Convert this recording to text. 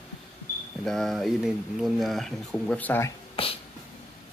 Người ta in lên luôn lên khung website.